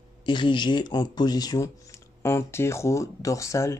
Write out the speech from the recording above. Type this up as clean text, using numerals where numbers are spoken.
Érigé en position antéro-dorsale.